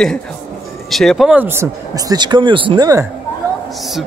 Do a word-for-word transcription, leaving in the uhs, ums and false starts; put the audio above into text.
Şey yapamaz mısın? Üste çıkamıyorsun değil mi? Süper.